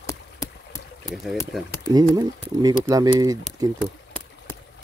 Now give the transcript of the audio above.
Sakit-sakit na. Hindi naman. Umikot lang may kinto.